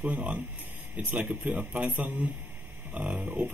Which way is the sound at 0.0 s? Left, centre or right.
Right.